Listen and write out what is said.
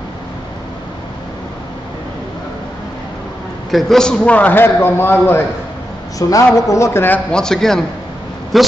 Okay, this is where I had it on my lathe. So now what we're looking at, once again, this